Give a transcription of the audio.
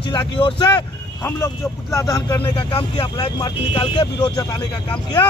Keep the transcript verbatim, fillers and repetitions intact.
जिला की ओर से हम लोग जो पुतला दहन करने का काम किया, फ्लैग मार्च निकाल के विरोध जताने का काम किया।